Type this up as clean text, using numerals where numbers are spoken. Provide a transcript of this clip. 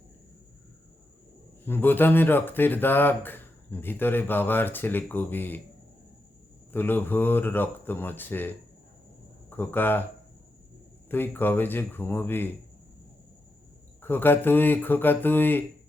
বোতামে রক্তের দাগ, ভিতরে বাবার ছেলে কবি, তুলোভোর রক্ত মোছে। খোকা তুই কবে যে ঘুমোবি, খোকা তুই, খোকা তুই।